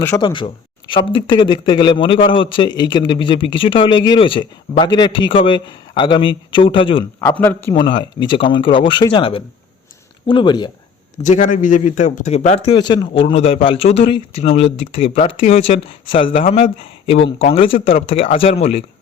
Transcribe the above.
শতাংশ। সব দিক থেকে দেখতে গেলে মনে করা হচ্ছে এই কেন্দ্রে বিজেপি কিছুটা হলে এগিয়ে রয়েছে। বাকিটা ঠিক হবে আগামী 4 জুন। আপনার কি মনে হয় নিচে কমেন্ট করে অবশ্যই জানাবেন। উলুবেড়িয়া, যেখানে বিজেপি থেকে প্রার্থী হয়েছেন অরুণোদয় পাল চৌধুরী, তৃণমূলের দিক থেকে প্রার্থী হয়েছেন সাজদা আহমেদ এবং কংগ্রেসের তরফ থেকে আজহার মল্লিক।